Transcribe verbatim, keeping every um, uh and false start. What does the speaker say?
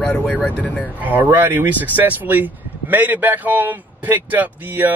Right away, right then and there. Alrighty, we successfully made it back home, picked up the uh,